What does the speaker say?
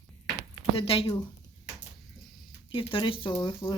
Додаю 1,5 столових.